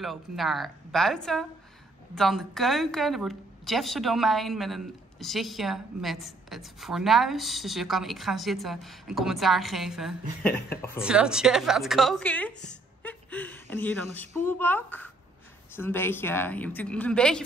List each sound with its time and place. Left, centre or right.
0.0 s speech: centre